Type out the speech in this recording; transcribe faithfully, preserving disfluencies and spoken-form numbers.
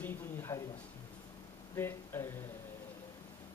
リープに入ります。で、えー。